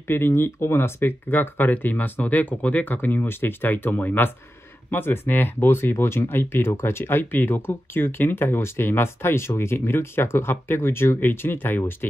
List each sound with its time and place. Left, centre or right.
0.1 s speech: left